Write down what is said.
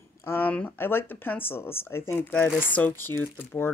I like the pencils. I think that is so cute. The border.